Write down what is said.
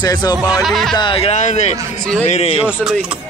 Eso, Paulita, grande. Sí, mire, yo se lo dije.